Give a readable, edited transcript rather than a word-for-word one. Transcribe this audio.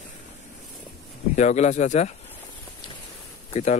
Ya oke, langsung aja kita.